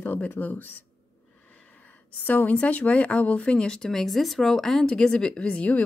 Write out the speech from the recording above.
Little bit loose. So in such way I will finish to make this row, and together with you we